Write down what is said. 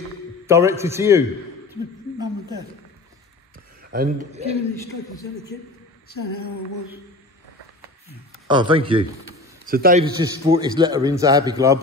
Directed to you? To Mum and Dad. And giving instructions etiquette, saying how I was. Oh, thank you. So Dave has just brought his letter into Happy Club.